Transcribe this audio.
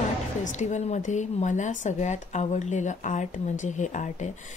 Art फेस्टिवलमध्ये मला सगळ्यात आवडलेलं आर्ट म्हणजे हे आर्ट आहे.